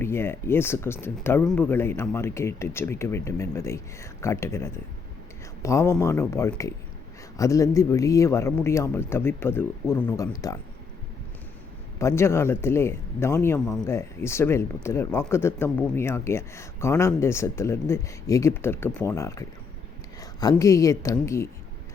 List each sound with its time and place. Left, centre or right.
0.0 s speech: centre
11.9 s speech: centre